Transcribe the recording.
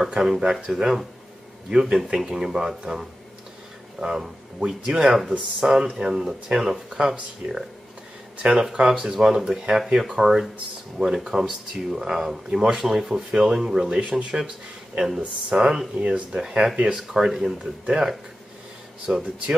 Coming back to them. You've been thinking about them. We do have the Sun and the Ten of Cups here. Ten of Cups is one of the happier cards when it comes to emotionally fulfilling relationships, and the Sun is the happiest card in the deck. So the two